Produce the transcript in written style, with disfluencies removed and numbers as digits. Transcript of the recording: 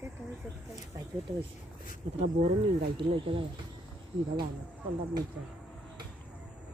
একটা হয়েছে। মাথাটা বড় নিয়ে গাইতে লাইতে দাদা কি দাদা।